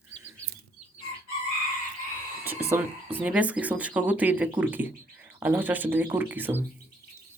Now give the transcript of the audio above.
Z niebieskich są trzy koguty i dwie kurki. Ale chociaż te dwie kurki są.